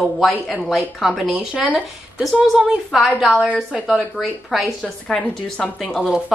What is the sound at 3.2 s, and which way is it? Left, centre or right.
Speech, centre.